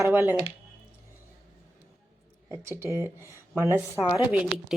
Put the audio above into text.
பரவாயில்லைங்க. வச்சுட்டு மனசார வேண்டிக்கிட்டு.